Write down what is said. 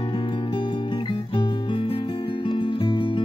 (no speech)